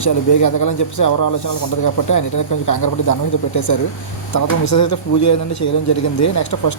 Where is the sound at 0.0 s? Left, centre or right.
Left.